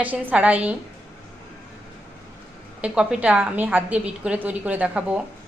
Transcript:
Machine ছাড়াই এই কফিটা আমি হাত দিয়ে বিট করে তৈরি করে দেখাবো।